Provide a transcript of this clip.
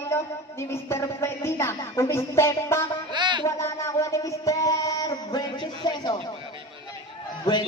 Ni Mr. Medina. Umistep back. Wala na ako ni Mr. Buensuceso.